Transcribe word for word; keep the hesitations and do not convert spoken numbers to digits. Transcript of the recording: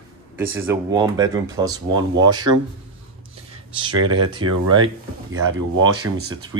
This is a one bedroom plus one washroom. Straight ahead to your right, you have your washroom. It's a three.